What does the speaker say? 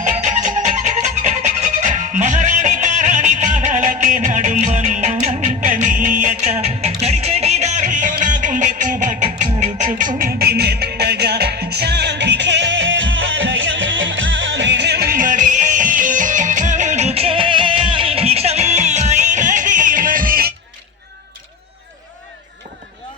మహారాణి పారాణి పాదాలకే నడుమన్నునంత నీయక, నడిచేటి దారుల్లో నా గుండె పూబాట పరుచుకుంది మెత్తగా. శాంతికే ఆలయం ఆమె నెమ్మది, అందుకే అంకితం అయినది మది.